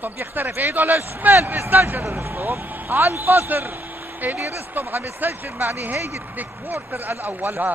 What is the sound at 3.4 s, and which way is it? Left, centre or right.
Speech, right.